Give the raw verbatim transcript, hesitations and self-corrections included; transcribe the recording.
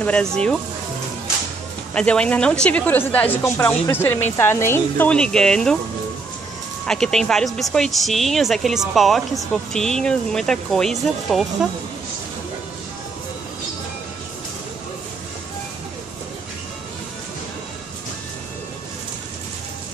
No Brasil. Mas eu ainda não tive curiosidade de comprar um para experimentar, nem tô ligando. Aqui tem vários biscoitinhos, aqueles poques fofinhos, muita coisa fofa.